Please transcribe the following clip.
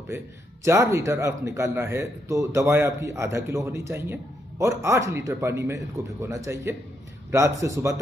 पे 4 लीटर अर्क निकालना है तो दवाएं आपकी आधा किलो होनी चाहिए और 8 लीटर पानी में इनको भिगोना चाहिए रात से सुबह तक।